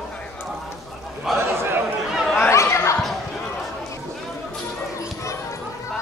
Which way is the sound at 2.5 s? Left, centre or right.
Left.